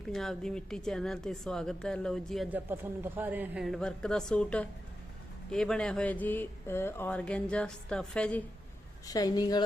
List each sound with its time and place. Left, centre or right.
0.1 s speech: centre
9.0 s a woman's voice: centre